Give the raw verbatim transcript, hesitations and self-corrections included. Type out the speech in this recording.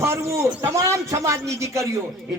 ફરવું, તમામ સમાજની દીકરીઓ.